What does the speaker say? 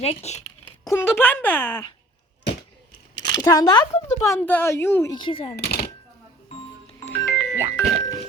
Direkt Kumdu panda. Bir tane daha kumdu panda. Yuh, iki tane. Ya.